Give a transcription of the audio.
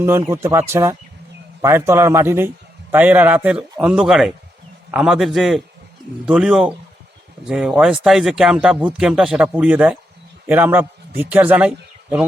উন্নয়ন করতে পারছে না, পায়ের তলার মাটি নেই, তাই এরা রাতের অন্ধকারে আমাদের যে দলীয় যে অস্থায়ী যে ক্যাম্পটা, বুথ ক্যাম্পটা, সেটা পুড়িয়ে দেয়। এরা আমরা ধিক্কার জানাই এবং।